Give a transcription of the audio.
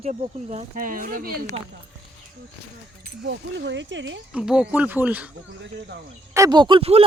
বকুল গাছ। হ্যাঁ, বকুল হয়েছে রে। বকুল ফুল, এই বকুল ফুল।